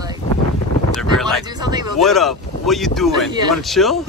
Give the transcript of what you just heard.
They're very like, do something, what up? What you doing? You want to chill?